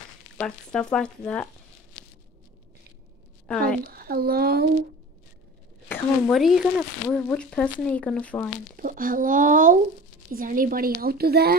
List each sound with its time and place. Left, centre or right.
0.4 s speech: centre
3.4 s speech: centre
3.9 s a woman's voice: right
5.9 s speech: centre
8.7 s a woman's voice: right